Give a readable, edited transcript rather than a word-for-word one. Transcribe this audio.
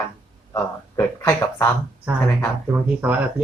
เกิดไข้กลับซ้ำใช่ไหมครับ แต่บางทีเขาอาจจะ